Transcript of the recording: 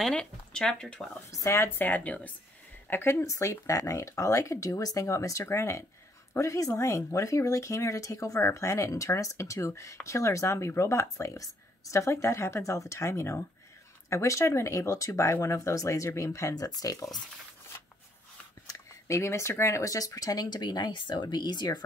Planet, Chapter 12. Sad, sad news. I couldn't sleep that night. All I could do was think about Mr. Granite. What if he's lying? What if he really came here to take over our planet and turn us into killer zombie robot slaves? Stuff like that happens all the time, you know. I wished I'd been able to buy one of those laser beam pens at Staples. Maybe Mr. Granite was just pretending to be nice so it would be easier for